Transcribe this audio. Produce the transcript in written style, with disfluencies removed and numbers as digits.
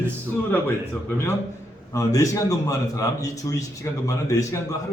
일수라고 했죠. 그러면 4시간 근무하는 사람, 이 주 20시간 근무하는 4시간 하루.